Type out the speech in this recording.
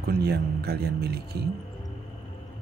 Akun yang kalian miliki.